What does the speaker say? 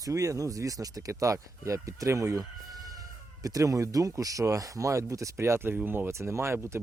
Ну, звісно ж таки, так. Я підтримую думку, що мають бути сприятливі умови. Це не має бути.